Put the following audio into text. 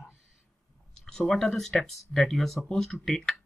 So what are the steps that you are supposed to take?